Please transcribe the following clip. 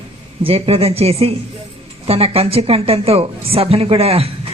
జయప్రదం చేసి తన కంచుకంఠంతో సభను కూడా.